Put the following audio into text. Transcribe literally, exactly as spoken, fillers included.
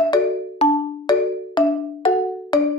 (no speech)